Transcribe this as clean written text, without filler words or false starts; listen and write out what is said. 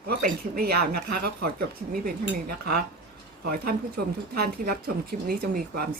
ก็เป็นคลิปไม่ยาวนะคะ ก็ขอจบคลิปนี้เป็นเท่านี้นะคะ ขอให้ท่านผู้ชมทุกท่านที่รับชมคลิปนี้จะมีความ